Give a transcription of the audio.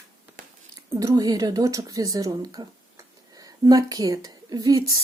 Другий рядочок візерунка. Накид від